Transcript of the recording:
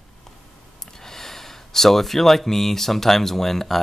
So if you're like me, sometimes when